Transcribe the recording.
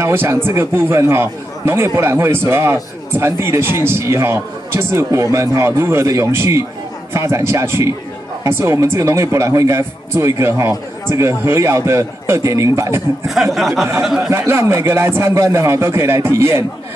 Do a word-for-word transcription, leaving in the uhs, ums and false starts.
那我想这个部分哈，农业博览会所要传递的讯息哈，就是我们哈如何的永续发展下去啊，所以我们这个农业博览会应该做一个哈这个河窑的二点零版，那让每个来参观的哈都可以来体验。